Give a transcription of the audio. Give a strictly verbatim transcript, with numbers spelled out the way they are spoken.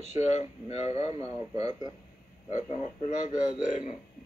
מערה מהמפת, מערת המכפלה בידינו.